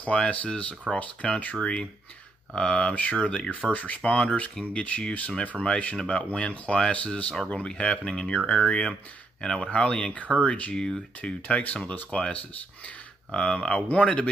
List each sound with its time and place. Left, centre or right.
0.0 s speech: left
13.3 s speech: left